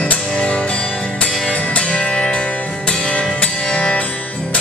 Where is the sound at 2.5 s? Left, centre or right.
Left.